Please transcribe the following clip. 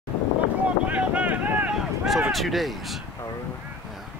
It's over 2 days. Oh, really? Yeah.